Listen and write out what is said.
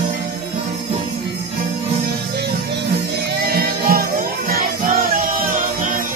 Desde el cielo una corona.